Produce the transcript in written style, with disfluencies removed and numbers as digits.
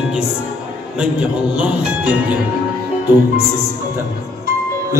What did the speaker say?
Menga Alloh bergan do'lsiz adam.